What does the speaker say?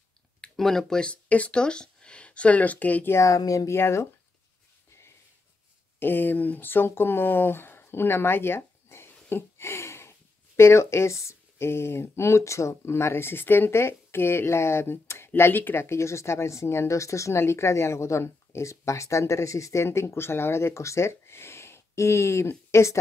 Bueno, pues estos son los que ella me ha enviado. Son como una malla, pero es mucho más resistente que la licra que yo os estaba enseñando. Esto es una licra de algodón, es bastante resistente incluso a la hora de coser. Y esta